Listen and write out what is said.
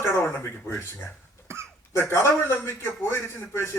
கடவுள் நம்பிக்கை போயிடுச்சுங்க. இந்த கடவுள் நம்பிக்கை போயிருச்சுன்னு பேசி.